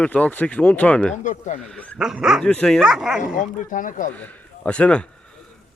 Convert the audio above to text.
4, 6, 8, 10 tane. 14 tane. Ne diyorsun sen ya? 11 tane kaldı. Asena.